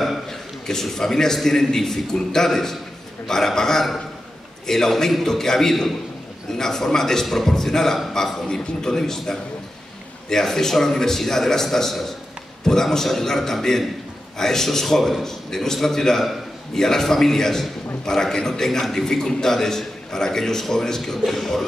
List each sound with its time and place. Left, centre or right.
0.3 s a man's voice: centre
8.5 s a man's voice: left
21.0 s a man's voice: centre